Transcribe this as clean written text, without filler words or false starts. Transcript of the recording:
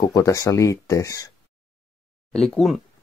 Koko tässä liitteessä. Eli kun